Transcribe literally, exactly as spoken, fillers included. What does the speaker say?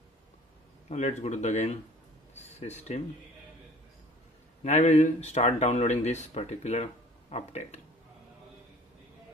Now let's go to the again system. Now I will start downloading this particular update.